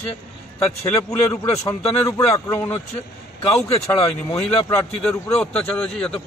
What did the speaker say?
তার ছেলেপুলের উপরে, সন্তানের উপরে আক্রমণ হচ্ছে, কাউকে ছাড়া হয়নি। মহিলা প্রার্থীদের উপরে অত্যাচার হয়েছে, যাতে।